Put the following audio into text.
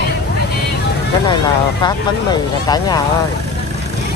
Cái này là phát bánh mì là cả nhà ơi.